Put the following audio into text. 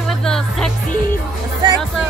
With the sexy. Sexy.